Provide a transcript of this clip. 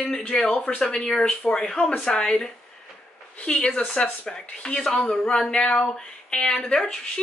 In jail for 7 years for a homicide. He is a suspect. He is on the run now, and she